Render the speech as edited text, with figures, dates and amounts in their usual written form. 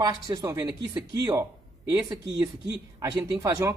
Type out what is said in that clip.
Parte que vocês estão vendo aqui, isso aqui, ó, esse aqui e esse aqui, a gente tem que fazer uma